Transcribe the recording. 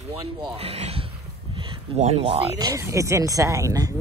One walk. One walk. It's insane.